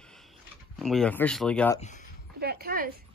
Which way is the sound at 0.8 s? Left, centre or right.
Centre.